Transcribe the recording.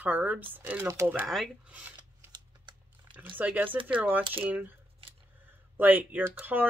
Carbs in the whole bag. So I guess if you're watching like your carbs.